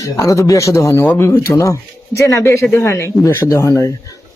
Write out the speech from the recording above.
আগে তো বিয়ের সাথে হয়নি, অবিবাহিত না? যে না, বিয়ে শাদী হয়নি। বিয়ের সাথে হয় নাই।